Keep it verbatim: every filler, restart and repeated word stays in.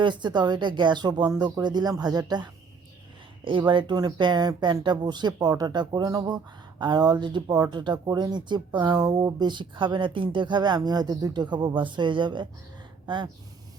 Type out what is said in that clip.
এসছে তরকারিটা, গ্যাসও বন্ধ করে দিলাম ভাজাটা। এবার একটুখানি প্যানটা বসিয়ে পরোটাটা করে নেবো। আর অলরেডি পরোটাটা করে নিচ্ছি। ও বেশি খাবে না, তিনটে খাবে, আমি হয়তো দুটো খাবো, বাস হয়ে যাবে। হ্যাঁ।